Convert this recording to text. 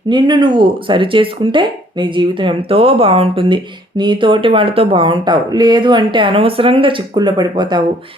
నిన్ను నువ్వు సరిచేసుకుంటే నీ జీవితం ఎంతో బాగుంటుంది. నీతోటి వాళ్ళతో బాగుంటావు. లేదు అంటే అనవసరంగా చిక్కుల్లో పడిపోతావు.